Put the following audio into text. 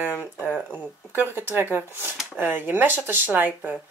een kurkentrekker, je messen te slijpen.